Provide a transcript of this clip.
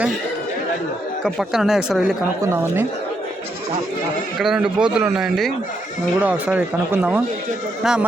ఇంకా పక్కన ఉన్నాయి, ఒకసారి వెళ్ళి కనుక్కుందామని. ఇక్కడ రెండు బోతులు ఉన్నాయండి, నువ్వు కూడా ఒకసారి కనుక్కుందాము.